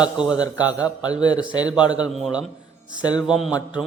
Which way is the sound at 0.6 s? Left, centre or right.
Centre.